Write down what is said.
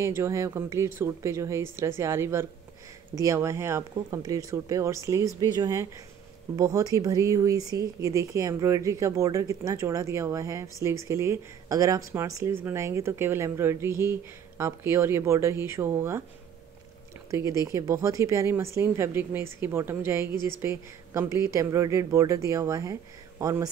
जो है complete suit पे जो है इस तरह से आरी वर्क दिया हुआ है आपको कंप्लीट सूट पे। और स्लीव्स भी जो हैं बहुत ही भरी हुई सी, ये देखिए एम्ब्रॉयडरी का बॉर्डर कितना चौड़ा दिया हुआ है स्लीव्स के लिए। अगर आप स्मार्ट स्लीव्स बनाएंगे तो केवल एम्ब्रॉयडरी ही आपकी और ये बॉर्डर ही शो होगा। तो ये देखिए बहुत ही प्यारी मसलिन फैब्रिक में इसकी बॉटम जाएगी जिस पे complete embroidered border दिया हुआ है और।